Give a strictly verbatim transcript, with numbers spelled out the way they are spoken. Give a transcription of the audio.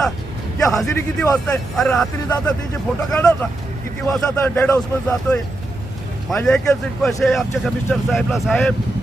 की हजेरी किती वाजता आहे. अरे रात्री जाता त्याचे फोटो काढा ना, किती वाजता आता डेड हाऊसमध्ये जातोय. माझ्या एकच रिक्वेस्ट आहे आमच्या कमिशनर साहेबला, साहेब.